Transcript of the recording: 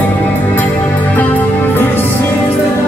This is